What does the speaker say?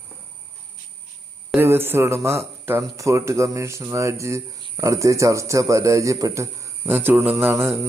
Bus ഉടമ transport കമ്മീഷണറുമായി നടത്തിയ ചർച്ച പരാജയപ്പെട്ടതിനെ തുടർന്നാണ്.